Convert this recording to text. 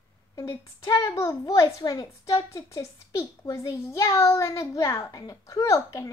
And its terrible voice when it started to speak was a yowl and a growl and a croak and